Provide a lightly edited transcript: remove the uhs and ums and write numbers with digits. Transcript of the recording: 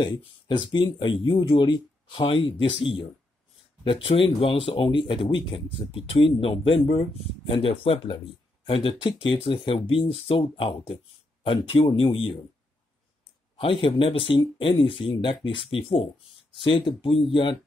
Has been unusually high this year. The train runs only at weekends between November and February, and the tickets have been sold out until New Year. I have never seen anything like this before, said Bunya.